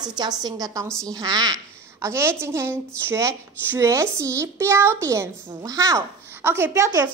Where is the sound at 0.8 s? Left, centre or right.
Centre.